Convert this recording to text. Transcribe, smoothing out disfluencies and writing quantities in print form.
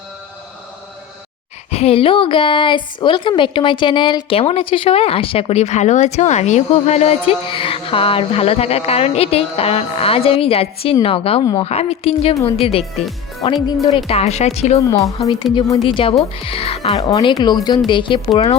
Hello guys, welcome back to my channel. কেমন আছো সবাই? আশা করি ভালো আছো। আমিও খুব ভালো আছি। আর ভালো থাকার কারণ এটাই, কারণ আজ আমি যাচ্ছি নগাঁও মহামৃত্যুঞ্জয় মন্দির দেখতে। অনেক দিন ধরে একটা আশা ছিল মহামৃত্যুঞ্জয় মন্দির যাব, আর অনেক লোকজন দেখে পুরানো।